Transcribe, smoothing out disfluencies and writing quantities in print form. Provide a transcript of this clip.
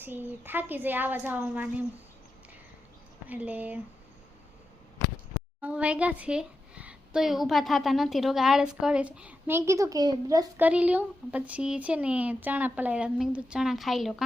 પછી થાકી જાય આવા જવામાં ને એમ. એટલે 9 વાગ્યા છે તો એ ઊભા થતા નથી, રોગ આળસ કરે છે. મેં કીધું કે બ્રશ કરી લ્યો, પછી છે ને ચણા પલાળ્યા, મેં કીધું ચણા ખાઈ લો.